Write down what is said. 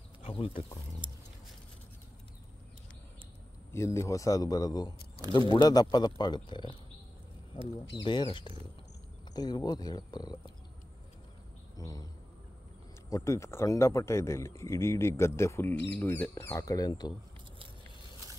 ಹುಲ್ಲು ತೆಕ್ಕು. ಎಲ್ಲಿ ಹೊಸದು ಬರೋದು ಅಂದರೆ ಬುಡ ದಪ್ಪ ದಪ್ಪ ಆಗುತ್ತೆ ಅಲ್ವಾ? ಬೇರಷ್ಟೇ ಇದು, ಅಥವಾ ಇರ್ಬೋದು, ಹೇಳಕ್ಕೆ ಬರಲ್ಲ. ಒಟ್ಟು ಇದು ಕಂಡಪಟ್ಟೆ ಇದೆ ಇಲ್ಲಿ, ಇಡೀ ಇಡೀ ಗದ್ದೆ ಫುಲ್ಲು ಇದೆ ಆ ಕಡೆ ಅಂತೂ.